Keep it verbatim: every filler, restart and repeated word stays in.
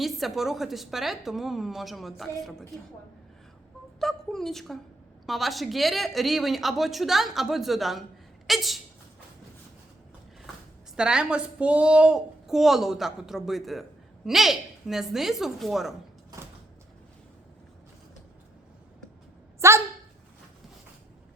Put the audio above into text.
Місця порухатись вперед, тому ми можемо так Це зробити. Кіхон. Так, умнічка. Маваші гері рівень або чудан, або дзодан. Іч! Стараємось по колу так от робити. Ні! Не знизу вгору. Сан!